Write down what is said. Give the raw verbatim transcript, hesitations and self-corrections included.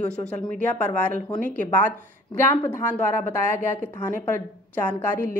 Social media पर viral होने के बाद ग्राम प्रधान द्वारा बताया गया कि थाने पर जानकारी।